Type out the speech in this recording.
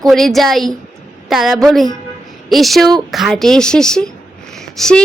করে যাই। তারা বলে, এসো ঘাটে এসে। সেই।